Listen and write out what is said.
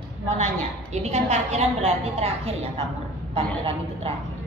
Mau nanya, ini kan parkiran berarti terakhir ya kamu? Parkiran itu terakhir.